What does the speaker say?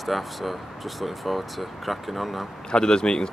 Staff, so just looking forward to cracking on now. How did those meetings